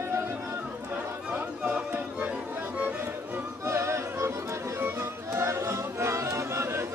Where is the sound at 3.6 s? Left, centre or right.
Right.